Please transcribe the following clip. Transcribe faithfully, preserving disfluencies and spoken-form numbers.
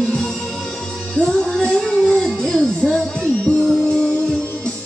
Có lẽ là điều rất buồn.